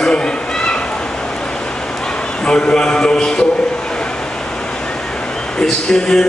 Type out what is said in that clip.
नौजवान दोस्तों, इसके लिए।